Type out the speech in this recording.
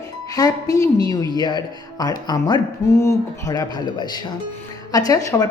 Happy new year আর আমার বুক ভরা ভালোবাসা। আচ্ছা, সবার।